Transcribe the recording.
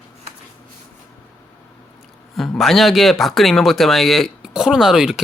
만약에 박근혜 이명박 때 만약에 코로나로 이렇게.